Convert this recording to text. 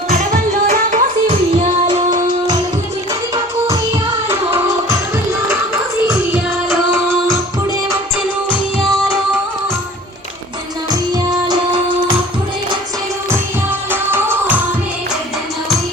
కడవల్లో నా పోసి ఉయ్యాలో, పలుకుతున్నది పప్పు ఉయ్యాలో, కడవల్లో నా పోసి ఉయ్యాలో. అప్పుడే వచ్చెను ఉయ్యాలో, పెద్దన్న ఉయ్యాలో, అప్పుడే వచ్చెను ఉయ్యాలో, ఆమె పెద్దన్న.